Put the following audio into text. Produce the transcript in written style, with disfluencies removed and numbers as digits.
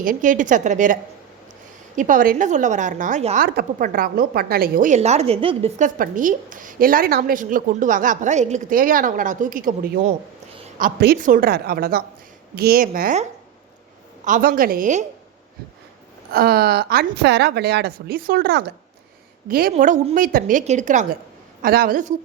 கேட்டுச்சு அத்தனை பேரை. இப்போ அவர் என்ன சொல்ல வராருன்னா, யார் தப்பு பண்ணுறாங்களோ பண்ணலையோ எல்லாரும் சேர்ந்து டிஸ்கஸ் பண்ணி எல்லாரையும் நாமினேஷனுக்குள்ளே கொண்டு வாங்க, அப்போ தான் எங்களுக்கு தேவையானவங்களை நான் தூக்கிக்க முடியும் அப்படின்னு சொல்கிறார். அவ்வளோதான். கேமை அவங்களே அன்ஃபேராக விளையாட சொல்லி சொல்கிறாங்க. கேமோட உண்மைத்தன்மையை கெடுக்கிறாங்க. அதாவது.